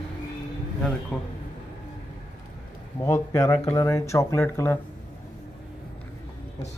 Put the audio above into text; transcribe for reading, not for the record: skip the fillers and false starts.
यह देखो, बहुत प्यारा कलर है, चॉकलेट कलर।